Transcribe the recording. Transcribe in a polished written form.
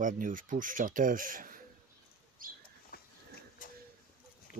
Ładnie już puszcza też.